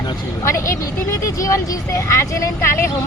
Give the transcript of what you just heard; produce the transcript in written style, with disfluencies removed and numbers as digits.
અને એ બીતી બીતી જીવન જીવશે, આજે નહીં કાલે.